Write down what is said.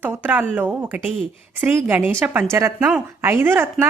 స్తోత్రాల్లో ఒకటి. శ్రీ గణేశ పంచరత్నం 5 రత్నాల.